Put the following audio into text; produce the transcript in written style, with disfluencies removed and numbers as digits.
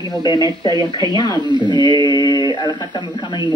אם הוא באמת היה קיים, על אחת כמה וכמה אם.